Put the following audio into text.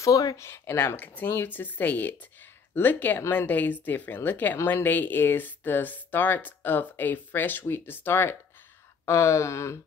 Before, and I'm going to continue to say it. Look at Mondays different. Look at Monday is the start of a fresh week, the start.